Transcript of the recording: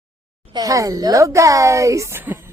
Hello guys.